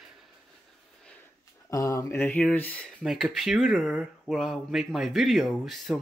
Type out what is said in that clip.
And then here's my computer where I'll make my videos. So